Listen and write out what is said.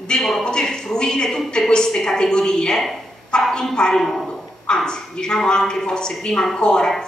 Devono poter fruire tutte queste categorie in pari modo, anzi diciamo anche forse prima ancora.